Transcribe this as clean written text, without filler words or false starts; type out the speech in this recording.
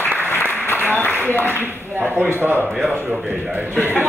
Grazie. Ma poi in strada non era solo che, cioè.